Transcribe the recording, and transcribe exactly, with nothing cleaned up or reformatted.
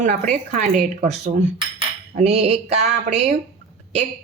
આપણે ખાંડ એડ કરશું અને એક આ આપણે એક.